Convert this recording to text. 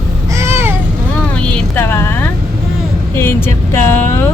ఏంటావా? ఏం చెప్తావు?